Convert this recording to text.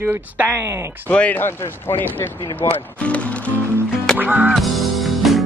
Dude, thanks. Blade Hunters 2051.